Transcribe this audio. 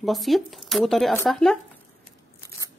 بسيط وطريقه سهلة.